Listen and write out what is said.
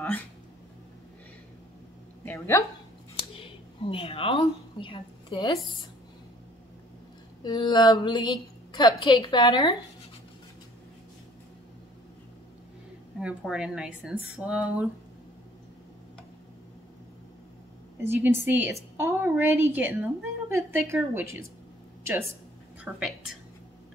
There we go. Now we have this lovely cupcake batter. I'm gonna pour it in nice and slow. As you can see, it's already getting a little bit thicker, which is just perfect.